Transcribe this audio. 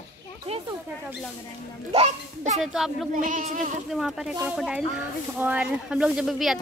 सूखे सब लग रहे हैं। वैसे तो आप लोग मेरे पीछे देख सकते हैं, वहाँ पर है क्रोकोडाइल। और हम लोग जब भी आते।